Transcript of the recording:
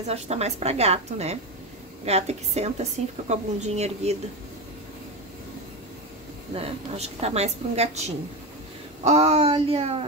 Mas acho que tá mais pra gato, né? Gato é que senta assim, fica com a bundinha erguida. Né? Acho que tá mais pra um gatinho. Olha!